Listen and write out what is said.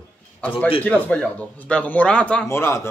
Chi l'ha sbagliato? Ha sbagliato Morata. Morata.